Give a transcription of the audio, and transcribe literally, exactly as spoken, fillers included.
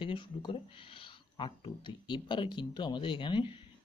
থেকে শুরু করে আর টু। তো এবারে কিন্তু আমাদের এখানে।